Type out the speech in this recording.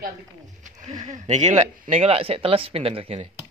Niki lek sik teles pinten regane?